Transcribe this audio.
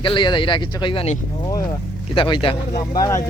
লইয়া যাইরা, কিছু কইবা নি? কিতা কইতা?